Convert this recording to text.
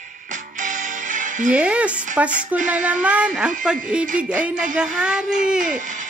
Yes, Pasko na naman. Ang pag-ibig ay naghahari.